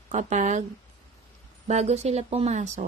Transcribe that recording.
Kapag bago sila pumasok.